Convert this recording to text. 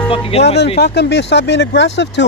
Well, then fucking stop being aggressive to